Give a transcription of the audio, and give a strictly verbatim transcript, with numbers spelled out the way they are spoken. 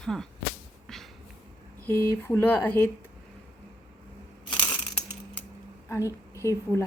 हां, हे फुलं आहेत आणि हे फुल.